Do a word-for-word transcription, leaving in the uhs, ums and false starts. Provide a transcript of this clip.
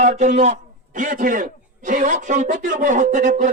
জন্য গিয়েছিলেন, সেই ওয়াকফ সম্পত্তির উপর হস্তক্ষেপ করে।